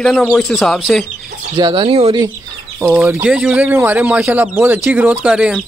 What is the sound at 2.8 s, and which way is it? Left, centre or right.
Speech, centre.